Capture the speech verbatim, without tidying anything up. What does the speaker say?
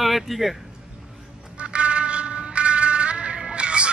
Tiga.